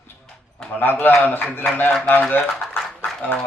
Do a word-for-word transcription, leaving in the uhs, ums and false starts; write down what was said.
நம்ம நாங்களாம் செந்தில் அண்ணன், நாங்கள்.